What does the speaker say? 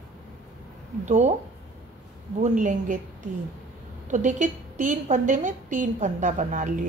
2, बुन लेंगे 3। तो देखिए 3 फंदे में 3 फंदा बना लिए।